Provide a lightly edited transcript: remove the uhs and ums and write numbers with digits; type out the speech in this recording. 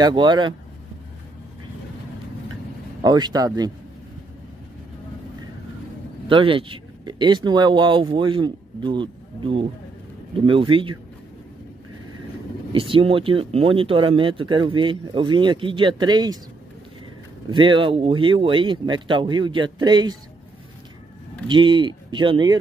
E agora, ao estado, hein? Então, gente, esse não é o alvo hoje do meu vídeo. E sim um monitoramento, eu quero ver. Eu vim aqui dia 3, ver o rio aí, como é que tá o rio, dia 3 de janeiro.